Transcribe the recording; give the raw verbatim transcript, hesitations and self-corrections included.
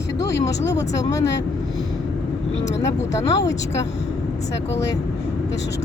Іду, і, можливо, це в мене м, набута навичка. Це коли пишеш.